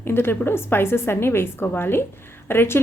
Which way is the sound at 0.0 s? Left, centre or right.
Left.